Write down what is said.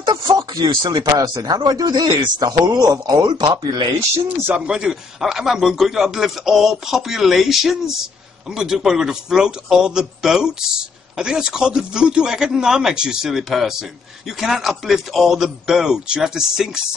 What the fuck, you silly person? How do I do this? The whole of all populations? I'm going to uplift all populations? I'm going to float all the boats? I think it's called the voodoo economics, you silly person. You cannot uplift all the boats. You have to sink.